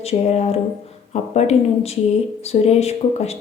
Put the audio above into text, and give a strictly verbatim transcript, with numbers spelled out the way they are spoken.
చేరారు. అప్పటి నుంచి సురేష్కు కష్టాలు.